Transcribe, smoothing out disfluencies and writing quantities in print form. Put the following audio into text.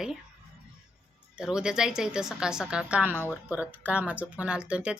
तर उद्या जायचं इथं सकाळ सकाळ कामावर. परत कामाचं फोन आलं तर त्यात.